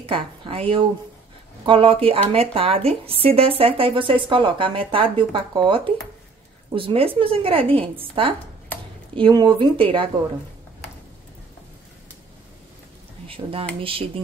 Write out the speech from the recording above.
Aí eu coloque a metade, se der certo, aí vocês colocam a metade do pacote, os mesmos ingredientes, tá? E um ovo inteiro agora. Deixa eu dar uma mexidinha.